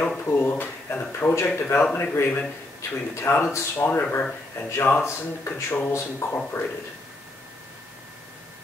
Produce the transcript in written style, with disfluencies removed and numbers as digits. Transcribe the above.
Pool and the project development agreement between the town of Swan River and Johnson Controls Incorporated.